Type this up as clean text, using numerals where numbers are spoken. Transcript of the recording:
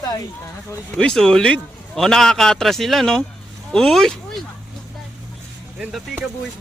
Uy, solid. Oh, nakakatras sila, no? Uy! And the peekaboo is